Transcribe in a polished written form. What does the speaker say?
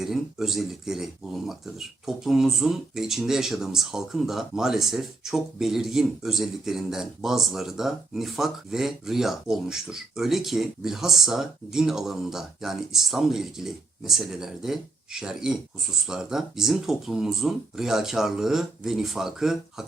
Özellikleri bulunmaktadır. Toplumumuzun ve içinde yaşadığımız halkın da maalesef çok belirgin özelliklerinden bazıları da nifak ve riya olmuştur. Öyle ki bilhassa din alanında, yani İslam'la ilgili meselelerde, şer'i hususlarda bizim toplumumuzun riyakarlığı ve nifakı.